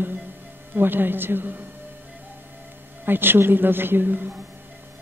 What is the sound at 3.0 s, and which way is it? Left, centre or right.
A man's voice, right.